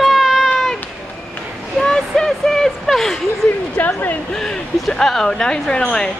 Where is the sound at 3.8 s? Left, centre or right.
Left.